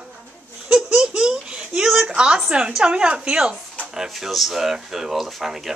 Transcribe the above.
You look awesome. Tell me how it feels. It feels really well to finally get